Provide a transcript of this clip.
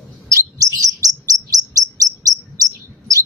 (no speech)